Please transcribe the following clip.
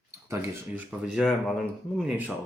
Tak już powiedziałem, ale no mniejsza o.